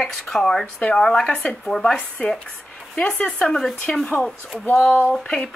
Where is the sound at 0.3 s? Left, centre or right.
Centre.